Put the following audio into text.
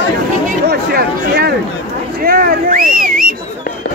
Серый! Серый!